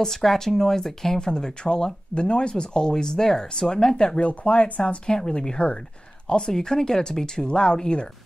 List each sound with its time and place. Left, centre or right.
0.0 s speech: centre
3.9 s speech: left
4.3 s speech: left